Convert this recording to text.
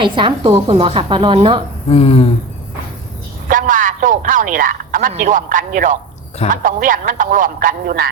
สามตัวคุณหมอค่ะปลารอนเนาะ อืม จังว่าโชคเข้านี่ล่ะมันสิรวมกันอยู่ดอก ครับ มันต้องเวียนมันต้องรวมกันอยู่นะ